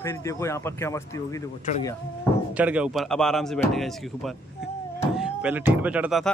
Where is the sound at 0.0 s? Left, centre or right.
Centre.